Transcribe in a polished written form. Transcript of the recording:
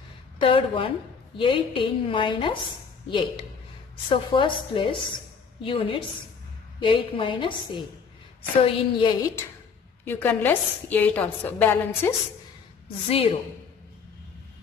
Third one, 18 minus 8. So first less units 8 minus 8. So in 8 you can less 8 also. Balance is 0.